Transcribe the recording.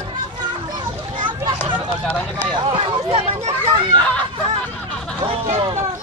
Tahu caranya kayak?